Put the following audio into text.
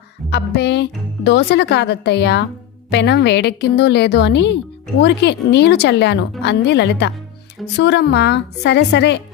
అబ్బే, దోశలు కాదత్తయ్యా, పెనం వేడెక్కిందో లేదో అని ఊరికి నీళ్లు చల్లాను అంది లలిత. సూరమ్మ సరే సరే.